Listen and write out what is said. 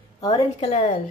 Orange color.